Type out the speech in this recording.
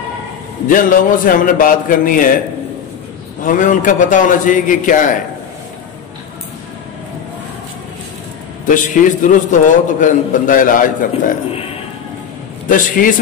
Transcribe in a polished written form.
जिन लोगों से हमने बात करनी है हमें उनका पता होना चाहिए कि क्या है। तशख़ीस दुरुस्त हो तो फिर बंदा इलाज करता है। तशख़ीस।